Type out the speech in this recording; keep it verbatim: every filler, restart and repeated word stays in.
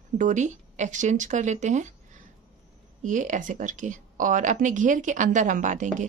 डोरी एक्सचेंज कर लेते हैं, ये ऐसे करके, और अपने घेर के अंदर हम बांधेंगे।